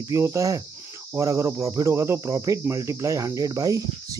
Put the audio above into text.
होता है, और अगर वो प्रॉफिट होगा तो profit multiply 100 by.